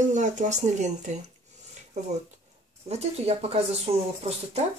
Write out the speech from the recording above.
Атласной лентой. Вот. Вот эту я пока засунула просто так.